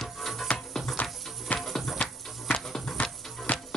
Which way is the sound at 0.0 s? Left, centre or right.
Centre.